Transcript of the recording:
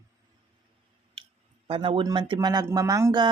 Panawen man ti managmamangga.